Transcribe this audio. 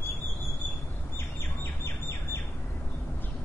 (no speech)